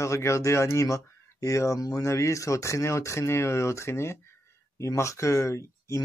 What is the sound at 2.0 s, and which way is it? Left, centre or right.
Speech, left.